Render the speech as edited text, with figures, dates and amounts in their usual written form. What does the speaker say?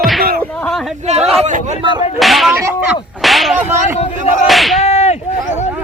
મારો.